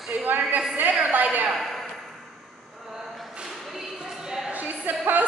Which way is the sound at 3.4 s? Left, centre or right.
Centre.